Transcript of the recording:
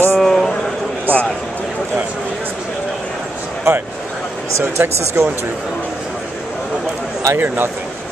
Hello. Bye. All right. So text is going through. I hear nothing.